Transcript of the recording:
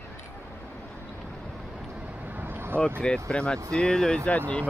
Okret prema cilju i zadnji.